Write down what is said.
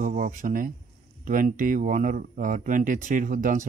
হ'ব option A. 21ৰ, 23ৰ শুদ্ধ answer.